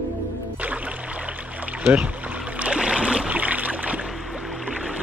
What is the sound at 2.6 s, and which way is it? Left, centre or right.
Boat, centre.